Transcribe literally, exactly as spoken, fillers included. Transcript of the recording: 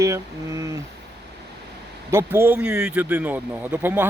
м, доповнюють один одного, допомагають.